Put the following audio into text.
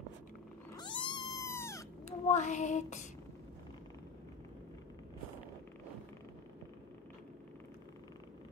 What?